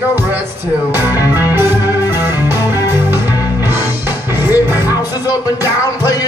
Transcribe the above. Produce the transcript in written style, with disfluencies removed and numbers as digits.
Cigarettes too. Hitting houses up and down, playing.